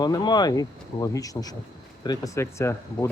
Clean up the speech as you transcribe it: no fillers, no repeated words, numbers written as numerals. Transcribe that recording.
Немає, і логічно, що третя секція буде.